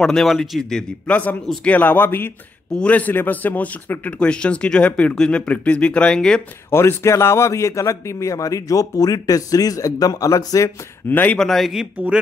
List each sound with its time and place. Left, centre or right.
0.0 s speech: centre
1.6 s a man's voice: left
2.7 s speech: centre
6.7 s a man's voice: left
11.1 s a man's voice: left
11.3 s a man's voice: centre